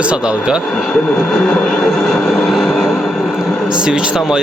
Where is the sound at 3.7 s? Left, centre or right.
Centre.